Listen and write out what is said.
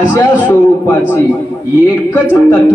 अशा स्वरूपाची एकच तत्व.